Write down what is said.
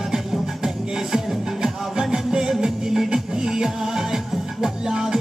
ലങ്കേശൻ രാവണന്റെ നെഞ്ചിലിടുക്കിയായി വല്ലാതെ.